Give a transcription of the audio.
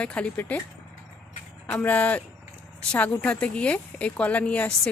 খালি পেটে। আমরা শাক উঠাতে গিয়ে এই কলা নিয়ে আসছে।